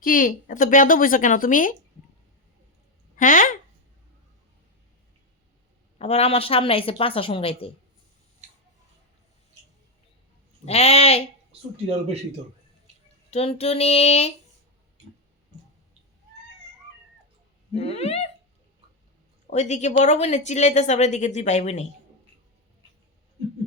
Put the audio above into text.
কি এত বেয়াদব হইছো কেন তুমি? হ্যাঁ, আবার আমার সামনে আইছে পাছা সঙ্গাইতে। এই ছুটির আরো বেশি তোর। টুনটুনি, ওইদিকে বড় বোনে চিল্লাইতেছে, আবার এদিকে দুই ভাই বোনে।